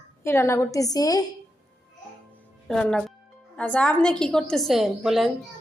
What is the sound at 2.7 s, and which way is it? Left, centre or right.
A woman's voice, centre.